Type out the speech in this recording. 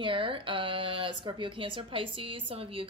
Here, Scorpio, Cancer, Pisces. Some of you